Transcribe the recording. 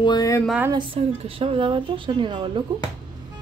ومعانا استخدم الكشاف ده برضه عشان ينور لكم.